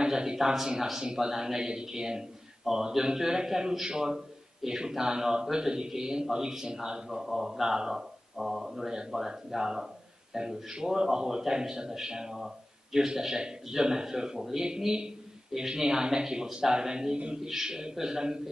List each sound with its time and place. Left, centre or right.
0.0 s a man's voice: centre
7.1 s a man's voice: centre